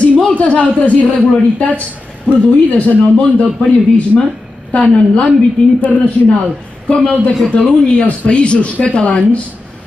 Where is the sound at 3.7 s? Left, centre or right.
Left.